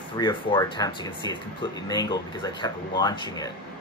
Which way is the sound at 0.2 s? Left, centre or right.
Centre.